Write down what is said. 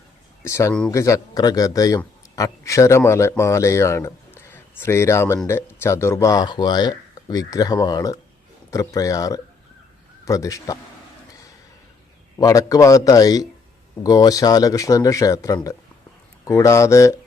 ശംഖുചക്രഗതയും അക്ഷരമാലയുമാണ്. ശ്രീരാമന്റെ ചതുർബാഹുവായ വിഗ്രഹമാണ് തൃപ്രയാർ പ്രതിഷ്ഠ. വടക്ക് ഭാഗത്തായി ഗോശാലകൃഷ്ണന്റെ ക്ഷേത്രമുണ്ട്. കൂടാതെ